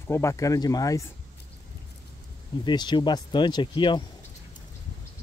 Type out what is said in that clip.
Ficou bacana demais. Investiu bastante aqui, ó.